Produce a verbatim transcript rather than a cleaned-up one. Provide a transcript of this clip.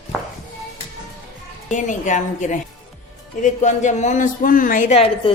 பிரியாணி காமிக்கிறேன். இது கொஞ்சம் மூணு ஸ்பூன் மைதா எடுத்து.